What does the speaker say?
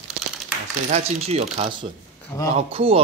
所以它进去有卡榫，好酷哦。